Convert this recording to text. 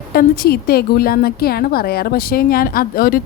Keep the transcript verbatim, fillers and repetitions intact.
പെട്ടെന്ന് ചീത്തയാകൂല എന്നൊക്കെയാണ് പറയാറ്. പക്ഷേ ഞാൻ അത് ഒരു.